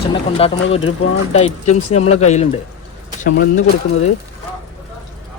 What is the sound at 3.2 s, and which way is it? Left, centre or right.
Speech, left.